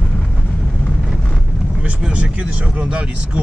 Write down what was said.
Myśmy się kiedyś oglądali z